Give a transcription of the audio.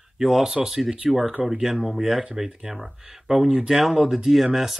You'll also see the QR code again when we activate the camera. But when you download the DMSI